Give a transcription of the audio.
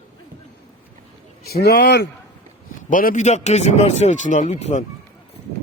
Çınar. Bana bir dakika izin versene Çınar lütfen.